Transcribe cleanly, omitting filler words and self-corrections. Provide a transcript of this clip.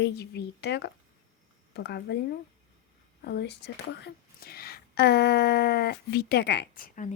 Вітер. Правильно. Але ось це трохи. Вітерець, а не.